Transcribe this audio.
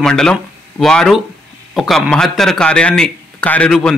మండలం వారు ఒక మహత్తర కార్యాన్ని కార్యరూపం.